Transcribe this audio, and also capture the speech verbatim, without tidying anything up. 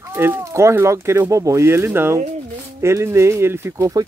Ele corre logo querer o bombom. E ele não. Ele nem, ele ficou, foi.